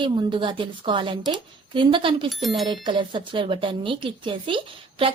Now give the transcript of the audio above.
ముందుగా తెలుసుకోవాలంటే క్రింద కనిపిస్తున్న red colour subscribe button ని క్లిక్ చేసి.